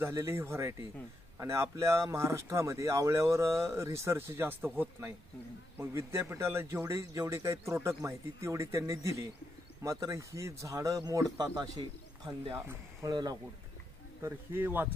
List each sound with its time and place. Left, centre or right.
0.0 s speech: right
13.1 s speech: right
14.2 s speech: right